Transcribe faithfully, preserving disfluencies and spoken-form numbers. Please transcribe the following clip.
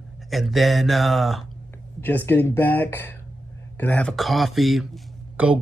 And then uh, just getting back, gonna have a coffee, go.